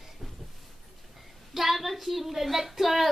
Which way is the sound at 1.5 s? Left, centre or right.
Centre.